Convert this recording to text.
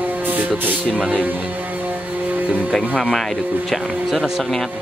Chúng ta thấy trên màn hình này, từng cánh hoa mai được đục chạm rất là sắc nét.